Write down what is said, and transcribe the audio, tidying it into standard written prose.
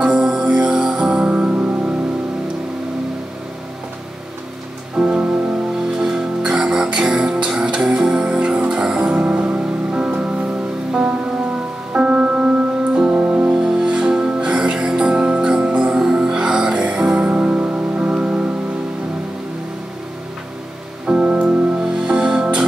거야. 까맣게 타들어간 흐르는 강물 아래.